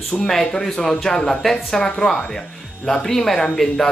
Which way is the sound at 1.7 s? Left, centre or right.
Centre.